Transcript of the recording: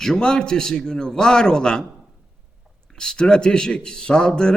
Cumartesi günü var olan stratejik saldırı.